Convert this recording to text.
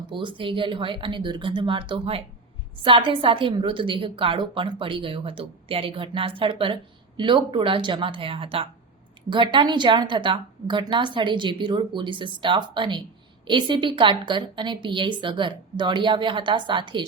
Decompose થઈ ગયેલ હોય અને દુર્ગંધ મારતો હોય, સાથે સાથે મૃતદેહ કાળો પણ પડી ગયો હતો. ત્યારે ઘટના સ્થળ પર લોકટોળા જમા થયા હતા. ઘટનાની જાણ થતાં ઘટના સ્થળે JP road police staff અને એસીપી કાટકર અને પીઆઈ સગર દોડી આવ્યા હતા. સાથે જ.